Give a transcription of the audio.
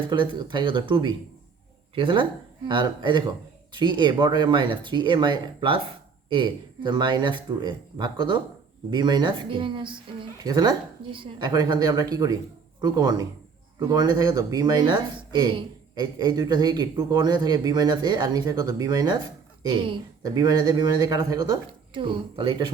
করলে থাকে কত? টু বি, ঠিক আছে না? আর এই দেখো, three A বড়টাকে minus three A plus A, তো মাইনাস টু এ ভাগ কত? B minus A. B minus এ। ঠিক আছে না? জি স্যার। এখন এখান থেকে আমরা কি করি? টু কমন নিই। টু কমন নিয়ে থাকে তো বি মাইনাস এ। এই দুইটা থেকে কি টু কমন নিয়ে থাকে বি মাইনাস এ, আর নিচে কত? B minus এ। তা B minus A, B minus A কাটা থাকে কত? টু। তাহলে এটা।